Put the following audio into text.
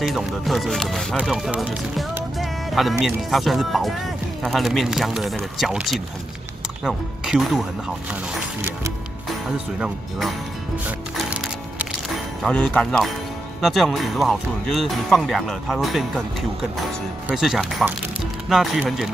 这种的特色是什么？它的这种特色就是它的面，它虽然是薄皮，但它的面香的那个嚼劲很，那种 Q 度很好，你看到吗？注意啊，它是属于那种有没有？然后就是干燥。那这种有什么好处呢？就是你放凉了，它会变更 Q 更好吃，所以吃起来很棒。那其实很简单。